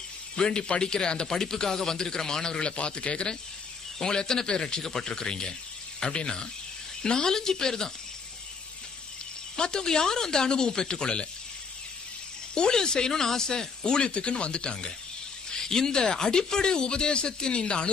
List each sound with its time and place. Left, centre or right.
0.4 s speech: left
2.7 s speech: left
4.0 s speech: left
9.6 s speech: left
12.5 s speech: left
15.6 s speech: centre